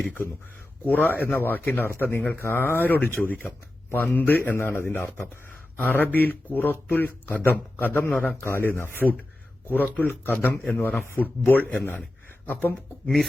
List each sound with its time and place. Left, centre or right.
0.9 s speech: left
2.4 s speech: left
8.4 s speech: left